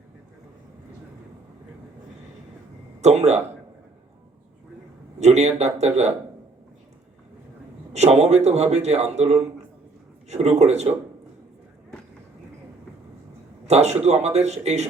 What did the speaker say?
তোমরা জুনিয়র ডাক্তাররা সমবেতভাবে যে আন্দোলন শুরু করেছ, তা শুধু আমাদের এই